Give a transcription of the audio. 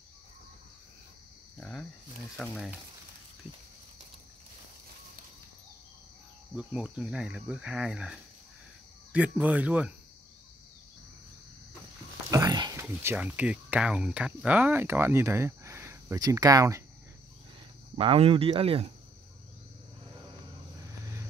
Đấy, xong này thích bước 1 như thế này là bước 2 là tuyệt vời luôn. Đây, mình tràn kia cao mình cắt. Đấy, các bạn nhìn thấy ở trên cao này bao nhiêu đĩa liền.